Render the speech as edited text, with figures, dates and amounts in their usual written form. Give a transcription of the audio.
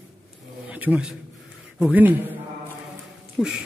Maju, Mas. Oh, ini. Ush.